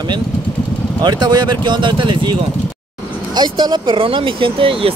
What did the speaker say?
También. Ahorita voy a ver qué onda, ahorita les digo. Ahí está la perrona, mi gente, y